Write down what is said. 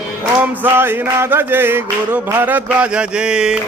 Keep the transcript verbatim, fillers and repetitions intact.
ఓం సాయినాథ జై గురు భరద్వాజ జై.